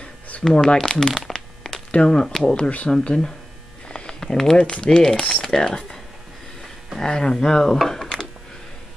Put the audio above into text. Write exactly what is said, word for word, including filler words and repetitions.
It's more like some donut holes or something. And what's this stuff? I don't know.